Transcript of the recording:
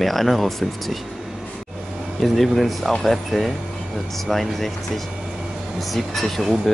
Mehr, 1,50 Euro. Hier sind übrigens auch Äpfel, also 62 bis 70 Rubel.